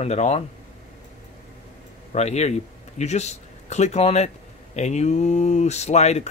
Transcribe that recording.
Turn it on. Right here, you just click on it and you slide the